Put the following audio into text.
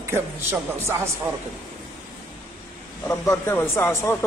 كامل ان شاء الله، وصحة سحوركم. رمضان كامل، صحة سحوركم.